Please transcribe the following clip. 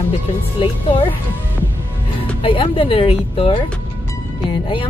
The translator, I am the narrator, and I am